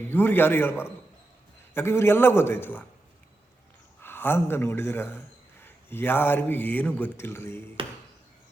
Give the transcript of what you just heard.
ಇವ್ರಿಗೆ ಯಾರು ಹೇಳ್ಬಾರ್ದು, ಯಾಕೆ ಇವ್ರಿಗೆಲ್ಲ ಗೊತ್ತೈತಲ್ಲ. ಹಂಗೆ ನೋಡಿದ್ರೆ ಯಾರಿಗೂ ಏನೂ ಗೊತ್ತಿಲ್ಲ ರೀ.